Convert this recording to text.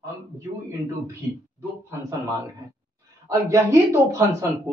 हम u into we दो function मान रहे हैं। अब यही दो फंक्शन को।